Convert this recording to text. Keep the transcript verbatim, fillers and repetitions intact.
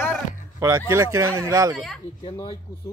Por aquí les quieren decir algo. Y que no hay.